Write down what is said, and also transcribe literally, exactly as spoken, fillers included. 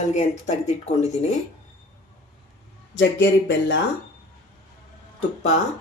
ಅಂತ ತೆಗೆದಿಟ್ಕೊಂಡಿದ್ದೀನಿ. ಜಗ್ಗೇರಿ ಬೆಲ್ಲ, ತುಪ್ಪ.